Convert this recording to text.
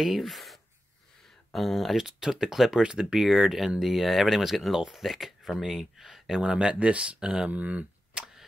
I just took the clippers to the beard, and the everything was getting a little thick for me. And when I'm at this